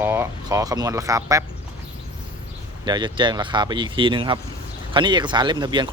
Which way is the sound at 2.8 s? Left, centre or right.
Centre.